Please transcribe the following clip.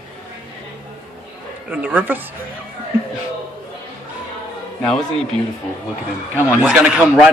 In the rivers. Now, isn't he beautiful? Look at him. Come on, he's going to come right